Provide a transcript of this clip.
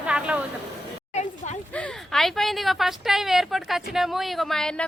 కార్లో పోతాం. అయిపోయింది. ఇక ఫస్ట్ టైం ఎయిర్పోర్ట్కి వచ్చినాము. ఇక మా అన్న.